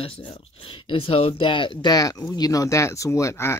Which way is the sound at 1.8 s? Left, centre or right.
Left.